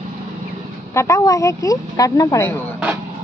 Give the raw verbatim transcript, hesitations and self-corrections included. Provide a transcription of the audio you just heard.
काटा हुआ है कि काटना पड़ेगा?